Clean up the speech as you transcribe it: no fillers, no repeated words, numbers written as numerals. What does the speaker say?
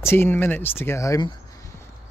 18 minutes to get home.